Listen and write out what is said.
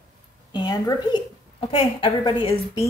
And repeat. Okay, everybody is being.